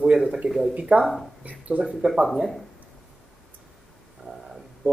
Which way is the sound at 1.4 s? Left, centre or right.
Right.